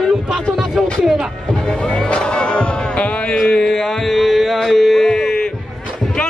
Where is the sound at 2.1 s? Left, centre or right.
Left.